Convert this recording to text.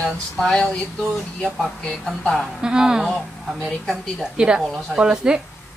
Style itu dia pakai kentang. Kalau American tidak, dia Tidak, polos aja. Polos deh.